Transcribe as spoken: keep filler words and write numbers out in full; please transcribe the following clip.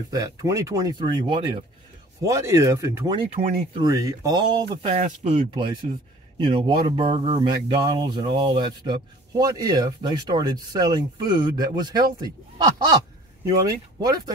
If that twenty twenty-three, what if? What if in twenty twenty-three, all the fast food places, you know, Whataburger, McDonald's, and all that stuff, what if they started selling food that was healthy? Ha ha! You know what I mean? What if they